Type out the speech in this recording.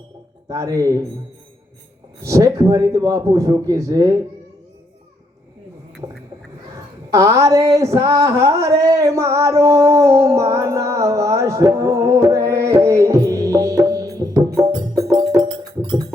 તારે શેખ ફરીદ બાપુ શું કે છે? આરે સહારે મારું માનવ શું રે?